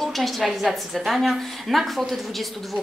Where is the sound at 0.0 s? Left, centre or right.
Centre.